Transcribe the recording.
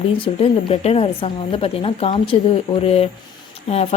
அப்படின்னு சொல்லிட்டு இந்த பிரிட்டன் அரசாங்கம் வந்து பார்த்திங்கன்னா காமிச்சது ஒரு.